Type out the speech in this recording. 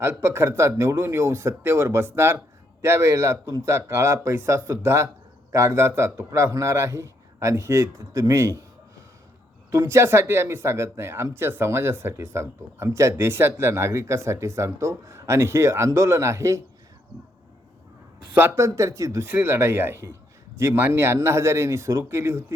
अल्प खर्चात निवडून येऊन सत्तेवर बसणार, त्यावेळेला तुमचा काळा पैसासुद्धा कागदाचा तुकडा होणार आहे. आणि हे तुम्ही तुमच्यासाठी आम्ही सांगत नाही, आमच्या समाजासाठी सांगतो, आमच्या देशातल्या नागरिकासाठी सांगतो. आणि हे आंदोलन आहे, स्वातंत्र्याची दुसरी लढाई आहे, जी माननीय अण्णा हजारे यांनी सुरू केली होती.